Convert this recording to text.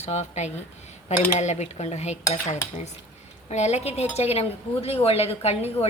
ಸಾಫ್ಟಾಗಿ ಪರಿಮಳ ಎಲ್ಲ ಬಿಟ್ಕೊಂಡು ಹೈ ಕ್ಲಾಸ್ ಆಗುತ್ತೆ ಫ್ರೆಂಡ್ಸ್. ನೋಡಿ, ಎಲ್ಲಕ್ಕಿಂತ ಹೆಚ್ಚಾಗಿ ನಮಗೆ ಕೂದಲಿಗೆ ಒಳ್ಳೆಯದು, ಕಣ್ಣಿಗೂ.